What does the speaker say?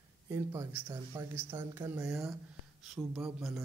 In Pakistan. Pakistan का नया सूबा बना।